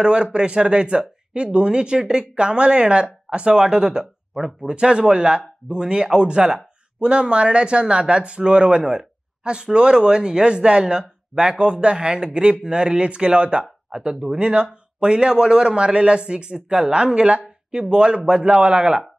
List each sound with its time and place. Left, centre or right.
0.0 s speech: right